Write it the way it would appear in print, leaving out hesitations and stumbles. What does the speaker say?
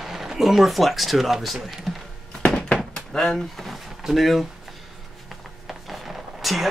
A little more flex to it, obviously. Then the new TX.